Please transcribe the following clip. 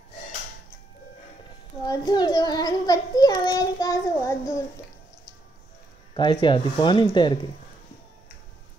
बहुत दूर से मंगानी पड़ती है अमेरिका से, बहुत दूर से। कैसे आती पानी में तैर के?